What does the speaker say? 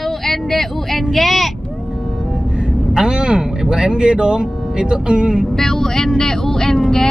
U N D U N G. Eng, bukan NG dong. Itu eng. P U N D U N G.